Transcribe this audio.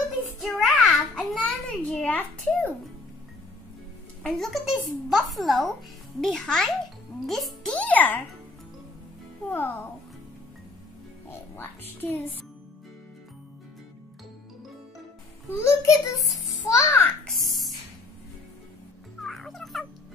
This giraffe, another giraffe too. And look at this buffalo behind this deer. Whoa. Hey, watch this. Look at this fox.